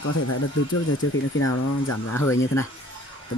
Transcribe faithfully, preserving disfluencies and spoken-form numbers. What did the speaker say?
Có thể thấy được từ trước giờ chưa khi khi nào nó giảm giá hơi như thế này.